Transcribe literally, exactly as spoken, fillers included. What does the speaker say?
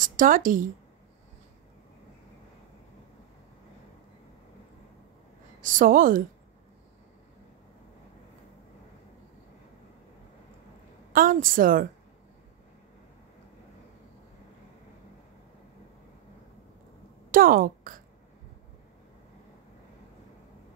Study. Solve. Answer. Talk.